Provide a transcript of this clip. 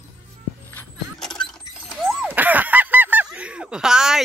Why?